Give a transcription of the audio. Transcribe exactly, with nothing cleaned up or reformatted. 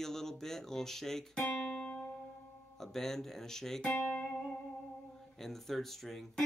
A little bit, a little shake, a bend and a shake, and the third string.